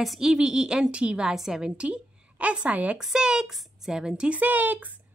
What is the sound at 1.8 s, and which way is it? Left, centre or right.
A woman's voice, centre.